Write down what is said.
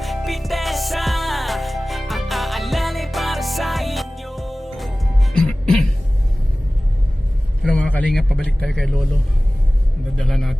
Pitesa, ang aalalay para sa inyo. Hello mga kalingap, pabalik tayo kay Lolo. Dadala natin.